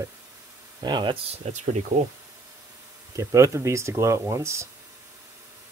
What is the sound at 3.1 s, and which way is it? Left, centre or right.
Speech, right.